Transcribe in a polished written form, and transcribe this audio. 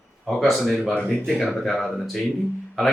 అవకాశం లేని వారు నిత్య గణపతి ఆరాధన చేయండి. అలాగే.